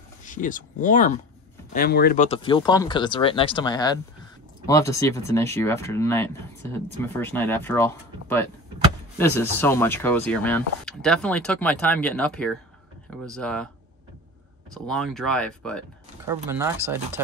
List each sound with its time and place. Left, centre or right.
0.2 s speech: left
2.2 s speech: left; by 13.7 s centre
14.7 s speech: centre
16.3 s speech: centre